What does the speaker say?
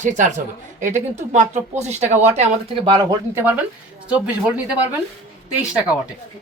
সেই চার্জ হবে। এটা কিন্তু মাত্র 25 টাকা ওয়াটে আমাদের থেকে 12 ভোল্ট নিতে পারবেন, 24 ভোল্ট নিতে পারবেন 23 টাকা ওয়াটে।